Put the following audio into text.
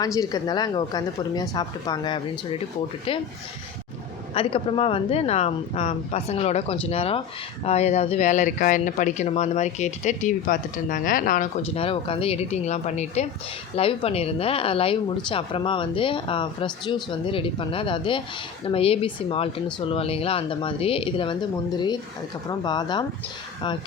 காஞ்சி இருக்கிறதுனால அங்கே உட்காந்து பொறுமையாக சாப்பிட்டுப்பாங்க அப்படின்னு சொல்லிட்டு போட்டுட்டு, அதுக்கப்புறமா வந்து நான் பசங்களோட கொஞ்ச நேரம் ஏதாவது வேலை இருக்கா, என்ன படிக்கணுமா, அந்த மாதிரி கேட்டுட்டு டிவி பார்த்துட்டு இருந்தாங்க. நானும் கொஞ்ச நேரம் உட்காந்து எடிட்டிங்லாம் பண்ணிவிட்டு லைவ் பண்ணியிருந்தேன். லைவ் முடித்த அப்புறமா வந்து ஃப்ரெஷ் ஜூஸ் வந்து ரெடி பண்ணேன். அதாவது நம்ம ஏபிசி மால்ட்டுன்னு சொல்லுவோம் இல்லைங்களா, அந்த மாதிரி. இதில் வந்து முந்திரி, அதுக்கப்புறம் பாதாம்.